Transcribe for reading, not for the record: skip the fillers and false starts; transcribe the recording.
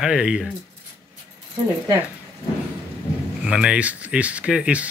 है, यही है। है ना बेटा? मैंने इस।